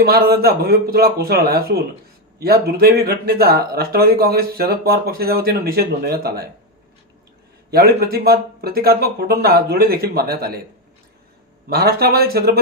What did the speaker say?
महाराजांचा भव्य पुतळा कोसळला असून या दुर्दैवी घटनेचा राष्ट्रवादी काँग्रेस शरद पवार पक्षाच्या वतीनं निषेध नोंदवण्यात आला आहे. यावेळी प्रतिकात्मक फोटोंना जोडे देखील मारण्यात आले. महाराष्ट्रामध्ये छत्रपती.